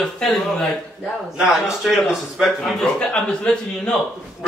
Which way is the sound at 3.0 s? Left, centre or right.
Centre.